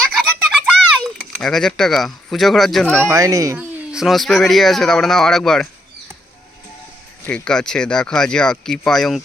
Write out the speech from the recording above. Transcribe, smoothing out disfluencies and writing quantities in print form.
1000 টাকা চাই। 1000 টাকা পুজো করার জন্য হয়নি। স্নো স্প্রে বেরিয়ে গেছে, তারপরে নাও আরেকবার। ঠিক আছে, দেখা যাক কি পাই।